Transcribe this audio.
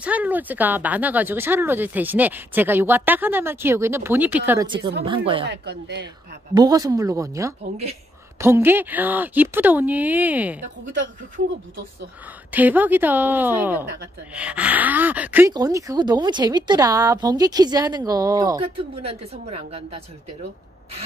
샤를로즈가 많아가지고 샤를로즈 대신에 제가 요거 딱 하나만 키우고 있는 보니피카로 지금 한 거예요. 할 건데 봐봐. 뭐가 선물로 가 언니야? 번개. 번개? 이쁘다 언니. 나 거기다가 그 큰 거 묻었어. 대박이다. 우리 세 명 나갔잖아. 아, 그러니까 언니 그거 너무 재밌더라. 번개 퀴즈 하는 거. 똑같은 분한테 선물 안 간다 절대로.